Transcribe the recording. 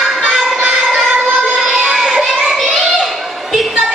قد ما تقول لي.